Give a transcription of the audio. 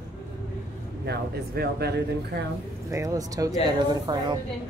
Now, is Veil better than Crown? Veil is totes better than Crown.